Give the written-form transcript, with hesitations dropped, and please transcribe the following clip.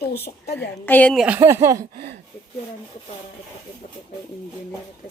Tusok ka dyan. Ayun nga. Picturean ko para ipakita ko kay engineer.